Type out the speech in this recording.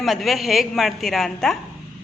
ಮದುವೆ ಹೇಗೆ ಮಾಡ್ತೀರಾ ಅಂತ.